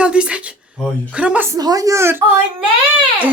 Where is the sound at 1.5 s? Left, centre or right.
Right.